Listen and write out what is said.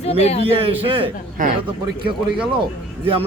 Media এসে তো পরীক্ষা করে গেল যে আমরা।